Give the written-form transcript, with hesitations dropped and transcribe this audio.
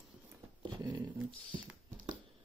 Okay, let's see.